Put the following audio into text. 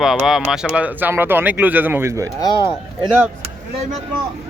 বাবা মাশাআল্লাহ, চামড়া তো অনেক লুজ আছে মফিজ ভাই। হ্যাঁ, এটাই মাত্র।